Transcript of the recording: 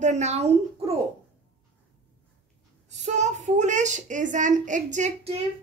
The noun crow. So foolish is an adjective.